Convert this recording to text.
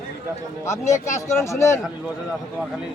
আপনি এক কাজ করেন, শুনেন। খালি লজে আছে তোমার খালি।